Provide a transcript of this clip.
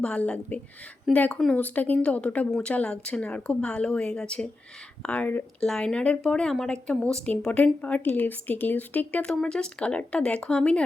ভাল লাগবে। দেখো নোজটা কিন্তু অতটা বোঁচা লাগছে না, আর খুব ভালো হয়ে গেছে। আর লাইনারের পরে আমার একটা most important part lipstick. লিপস্টিকটা তোমরা জাস্ট কালারটা দেখো, আমি না।